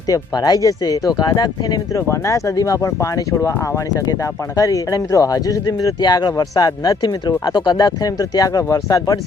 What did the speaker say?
તે ભરાઈ જશે. તો કદાચ થઈને મિત્રો બનાસ નદીમાં પણ પાણી છોડવા આવવાની શક્યતા પણ ખરી. અને મિત્રો, હજુ સુધી મિત્રો ત્યાં આગળ વરસાદ નથી મિત્રો. આ તો કદાચ થઈને મિત્રો ત્યાં આગળ વરસાદ પડશે.